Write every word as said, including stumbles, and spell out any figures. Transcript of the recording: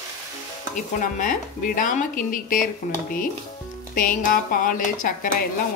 இப்போ நம்ம விடாமல் கிண்டிக்கிட்டே இருக்கணும். இப்படி தேங்காய், பால், சர்க்கரை எல்லாம்.